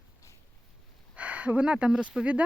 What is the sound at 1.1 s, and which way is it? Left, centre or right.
Speech, right.